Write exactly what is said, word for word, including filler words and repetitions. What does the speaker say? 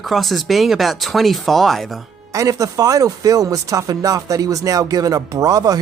Across as being about twenty-five. And if the final film was tough enough that he was now given a brother